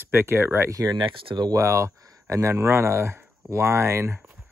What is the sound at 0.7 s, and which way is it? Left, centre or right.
Speech, right.